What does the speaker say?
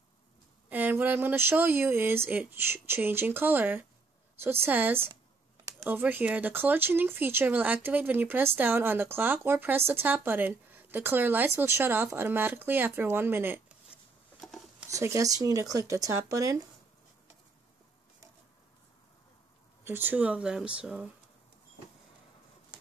And what I'm going to show you is it changing color. So it says over here, the color changing feature will activate when you press down on the clock or press the tap button. The color lights will shut off automatically after 1 minute. So I guess you need to click the tap button. There's two of them, so.